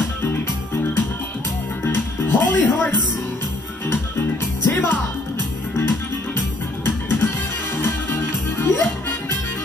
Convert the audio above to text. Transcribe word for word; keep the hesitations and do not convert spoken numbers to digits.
Holy Hearts. Thema.